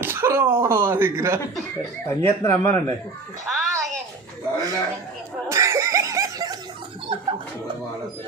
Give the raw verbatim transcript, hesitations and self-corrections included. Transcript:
మా దగ్గర. పని చేస్తున్నారు, రమ్మానండి. అలాగే. ఎవరైనా?